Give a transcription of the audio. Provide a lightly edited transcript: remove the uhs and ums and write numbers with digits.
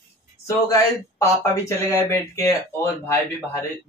So guys पापा भी चले गए बैठ के और भाई भी बाहर।